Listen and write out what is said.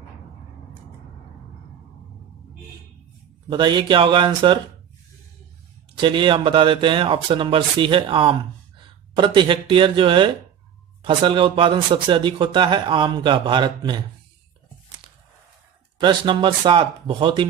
बताइए क्या होगा आंसर। चलिए हम बता देते हैं, option number C है आम। प्रति हेक्टेयर जो है फसल का उत्पादन सबसे अधिक होता है आम का भारत में। प्रश्न नंबर 7 बहुत ही